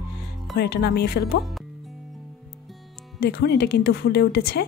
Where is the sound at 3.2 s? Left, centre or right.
Left.